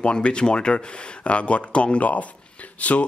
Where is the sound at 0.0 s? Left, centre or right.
Left.